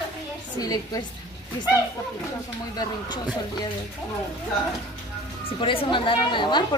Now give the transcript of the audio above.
Sí le cuesta. Y está muy caprichoso, muy berrinchoso el día de hoy. Sí, por eso mandaron a llamar.